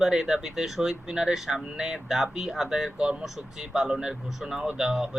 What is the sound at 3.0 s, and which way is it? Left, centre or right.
Speech, right.